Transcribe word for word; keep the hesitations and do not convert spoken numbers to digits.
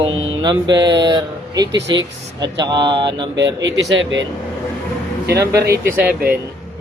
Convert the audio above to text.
Yung number eighty-six at saka number eighty-seven. Si number eighty-seven,